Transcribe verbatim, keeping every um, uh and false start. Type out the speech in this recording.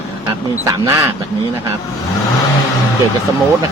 ครับมีสามหน้าแบบนี้นะครับ เกิดจะ smooth นะ